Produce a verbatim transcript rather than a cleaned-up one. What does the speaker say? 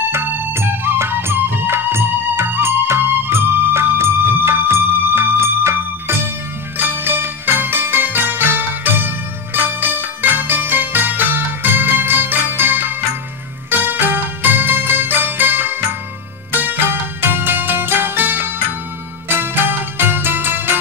(no speech)